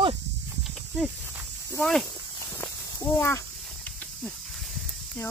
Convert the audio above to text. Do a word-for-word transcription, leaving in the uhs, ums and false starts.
Nih, gimana nih? Wah.